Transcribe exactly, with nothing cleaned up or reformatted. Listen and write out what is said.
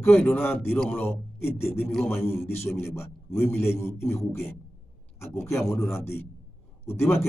Ke ɖo na de ɖɔ mlɔ e dende mi wɔ ma nyi ŋdi sɔ mi le gba nu mi le nyi emi hu gɛn agɔnkɛ amewo ɖo na de o de ma ke.